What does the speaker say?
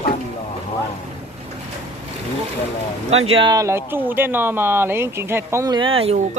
Koj ntsia lawv tsuj tej no mas lawv yeej tsis ntshai poob li na, yus.